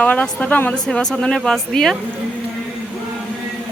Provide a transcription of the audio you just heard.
যাওয়ার রাস্তাটা আমাদের সেবা সদনের পাশ দিয়ে।